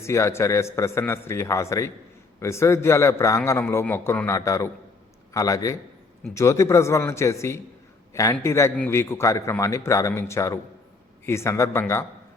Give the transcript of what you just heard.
ఆచార్య yes Prasannasri హాజరై విశ్వవిద్యాలయ ప్రాంగణంలో మొక్కను నాటారు. అలాగే జ్యోతి ప్రజ్వలన చేసి anti ragging week కార్యక్రమాన్ని ప్రారంభించారు. ఈ సందర్భంగా